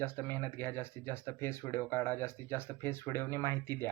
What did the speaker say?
जास्त मेहनत घ्या, जास्तीत जास्त फेस व्हिडिओ काढा, जास्तीत जास्त फेस व्हिडिओनी माहिती द्या.